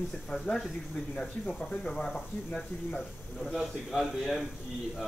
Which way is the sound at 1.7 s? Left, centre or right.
Centre.